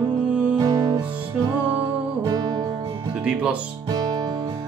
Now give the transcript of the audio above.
So to D plus.